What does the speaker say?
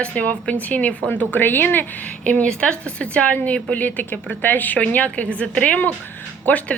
Пояснював Пенсійний фонд України і Міністерство соціальної політики про те, що ніяких затримок, кошти.